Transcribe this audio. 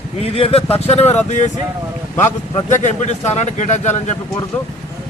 ఇది అయితే తక్షణమే రద్దు చేసి మాకు ప్రత్యేక ఎంపీటీ స్థానాన్ని కేటాయించాలని చెప్పి కోరుతూ.